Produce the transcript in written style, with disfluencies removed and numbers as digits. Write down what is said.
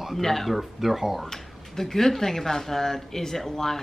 No. They're hard. The good thing about that is it lasts.